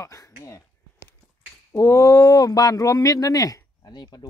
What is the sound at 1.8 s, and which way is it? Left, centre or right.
Speech, left.